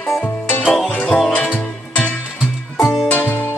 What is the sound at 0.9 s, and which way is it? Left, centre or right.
Music, left.